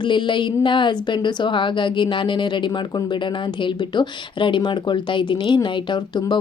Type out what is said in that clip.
ಇರಲಿಲ್ಲ ಇನ್ನು husband. So ಹಾಗಾಗಿ ನಾನೇ ರೆಡಿ ಮಾಡ್ಕೊಂಡು ಬಿಡೋಣ ಅಂತ ಹೇಳಿಬಿಟ್ಟು ರೆಡಿ ಮಾಡ್ಕೊಳ್ತಾ ಇದ್ದೀನಿ. ನೈಟ್ ಅವ್ರಿಗೆ ತುಂಬ.